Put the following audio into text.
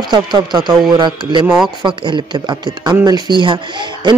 مرتبطة بتطورك لمواقفك اللي بتبقى بتتأمل فيها.